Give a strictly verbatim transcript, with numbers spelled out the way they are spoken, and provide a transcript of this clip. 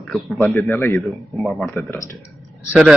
ಬಂದಿದ್ನೆಲ್ಲ ಇದು ಮಾಡ್ತಾ ಇದ್ದಾರೆ ಅಷ್ಟೇ. ಸರ್.